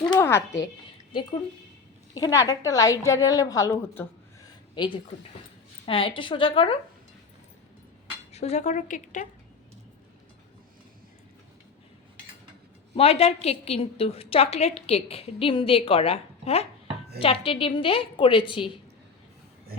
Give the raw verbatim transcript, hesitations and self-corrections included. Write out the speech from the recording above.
পুরো হাতে। দেখুন, এখানে আরেকটা লাইট জ্বালালে ভালো হতো। এই দেখুন, হ্যাঁ, এটা সোজা করো, সোজা করো কেকটা। ময়দার কেক কিন্তু, চকলেট কেক, ডিম দিয়ে করা। হ্যাঁ, চারটে ডিম দিয়ে করেছি।